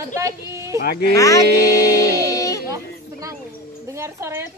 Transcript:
Pagi. Pagi. Pagi. Wah, senang dengar suaranya.